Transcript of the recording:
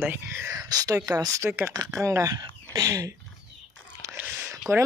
Мындай стойка какканга. Көрөм.